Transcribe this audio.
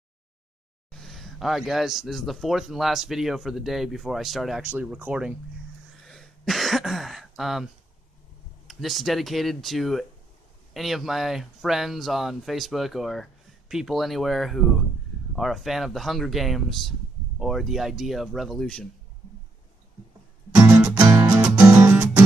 Alright guys, this is the fourth and last video for the day before I start actually recording. This is dedicated to any of my friends on Facebook or people anywhere who are a fan of the Hunger Games or the idea of revolution.